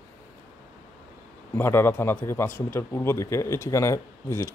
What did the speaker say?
ভাটারা থানা থেকে 500 মিটার পূর্ব দিকে এই ঠিকানায় ভিজিট।